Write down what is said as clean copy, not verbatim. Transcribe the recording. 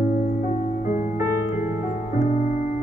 (no speech)